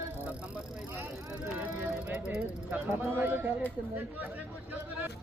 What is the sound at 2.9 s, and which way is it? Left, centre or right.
Speech, right.